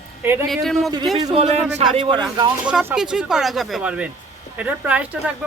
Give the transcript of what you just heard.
নেটের এটা কিন্তু মধ্যে থ্রি পিস বলেন, শাড়ি সুন্দরভাবে কাজ করা। বলেন, গাউন বলেন, সবকিছুই করা যাবে। পারবেন। এটার প্রাইসটা থাকবে।